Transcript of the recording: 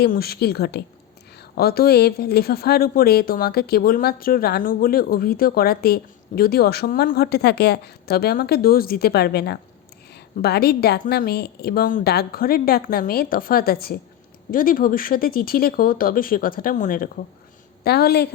মুশকিল ঘটে। অতএব লেফাফার উপরে তোমাকে কেবলমাত্র রানু বলে অভিহিত করাতে যদি অসম্মান ঘটে থাকে তবে আমাকে দোষ দিতে পারবে না। বাড়ির ডাকনামে এবং ডাকঘরের ডাকনামে তফাত আছে। যদি ভবিষ্যতে চিঠি লেখো তবে সে কথাটা মনে রেখো। তাহলে।